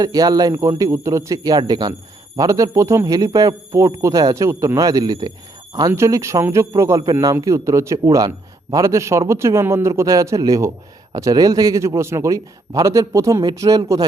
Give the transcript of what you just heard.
Airline কোনটি? উত্তর হচ্ছে এয়ার ডেকান। ভারতের প্রথম হেলিপ্যাড পোর্ট কোথায় আছে? উত্তর নয়াদিল্লিতে। আঞ্চলিক সংযোগ প্রকল্পের নাম কি? উত্তর হচ্ছে উড়ান। ভারতের সর্বোচ্চ বিমানবন্দর কোথায় আছে? লেহ। আচ্ছা, রেল থেকে কিছু প্রশ্ন করি। ভারতের প্রথম মেট্রো রেল কোথায়?